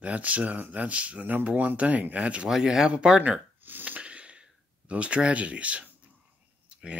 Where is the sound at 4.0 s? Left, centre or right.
Right.